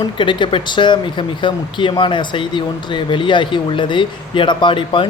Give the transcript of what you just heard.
கிடைக்கப்பெற்ற மிக மிக முக்கியமான செய்தி ஒன்று வெளியாகி உள்ளது. எடப்பாடி.